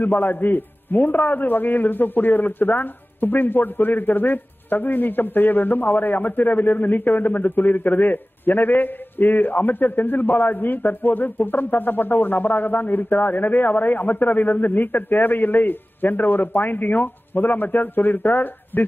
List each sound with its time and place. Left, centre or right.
0.0 s a man's voice: left